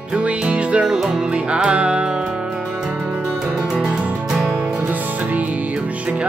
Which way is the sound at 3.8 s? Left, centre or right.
Centre.